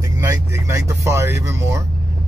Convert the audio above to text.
Ignite the fire even more.